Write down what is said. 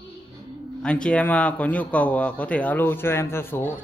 Anh chị em có nhu cầu có thể alo cho em theo số.